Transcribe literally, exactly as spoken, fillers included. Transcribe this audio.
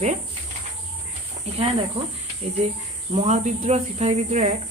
এখানে দেখো, এই যে মহাল বিদ্রোহ, সিপাহী বিদ্রোহ এক।